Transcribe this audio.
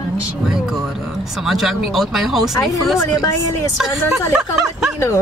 Oh my God. Someone dragged me out my house in the first place. I didn't know they buy your lace fronts until they come with me, no.